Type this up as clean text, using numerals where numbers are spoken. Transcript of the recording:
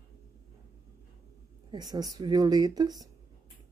Essas violetas.